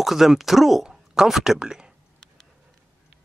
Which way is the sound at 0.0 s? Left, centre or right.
Centre.